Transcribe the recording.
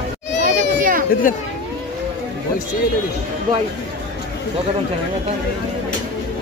Boys चाहिए ladies? Boys.